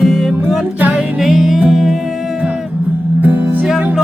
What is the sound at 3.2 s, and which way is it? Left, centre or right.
Music, right.